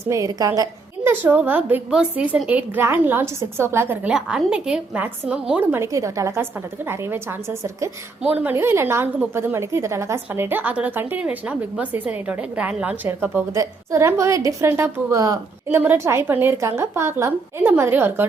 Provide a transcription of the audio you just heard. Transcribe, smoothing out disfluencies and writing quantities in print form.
இருக்காங்க. இந்த ஷோவை Bigg Boss season 8 grand launch 6 o'clock இருக்குல்ல, அன்னைக்கு மேக்ஸிமம் 3 மணிக்கு இதை டெலகாஸ்ட் பண்ணுறதுக்கு நிறையவே சான்சஸ் இருக்கு. 3 மணியோ இல்லை 4:30 மணிக்கு இதை டெலகாஸ்ட் பண்ணிட்டு அதோட கண்டினியூவேஷனாக Bigg Boss season 8ஓட grand launch இருக்க போகுது. ஸோ ரொம்பவே டிஃப்ரெண்ட்டாக இந்த முறை ட்ரை பண்ணியிருக்காங்க. பார்க்கலாம் எந்த மாதிரி ஒர்க் அவுட்.